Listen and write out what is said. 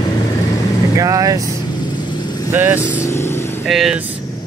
Guys, this is